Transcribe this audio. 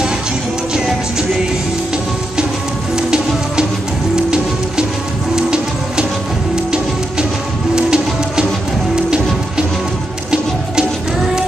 Keyboard chemistry.